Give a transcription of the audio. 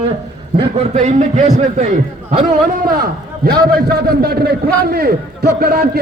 మీరు కొడితే ఇన్ని కేసులు వెళ్తాయి. అను అనువున 50% దాటిన కులాన్ని తొక్కడానికి.